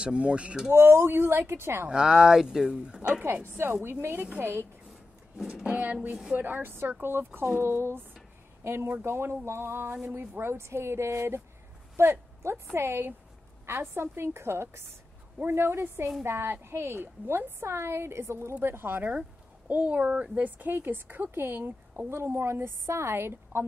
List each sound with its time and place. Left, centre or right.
0.0 s speech: centre
0.7 s a woman's voice: right
1.9 s speech: centre
3.8 s speech: right
5.5 s a woman's voice: centre; by 19.1 s right
19.7 s speech: right